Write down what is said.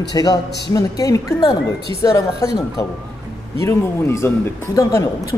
제가 지면 게임이 끝나는 거예요. 뒷사람은 하지도 못하고. 이런 부분이 있었는데 부담감이 엄청.